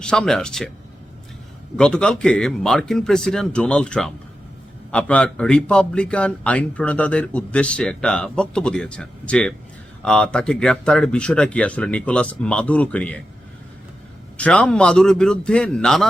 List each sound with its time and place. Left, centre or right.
0.0 s a man's voice: centre
1.7 s a man's voice: centre
14.3 s a man's voice: centre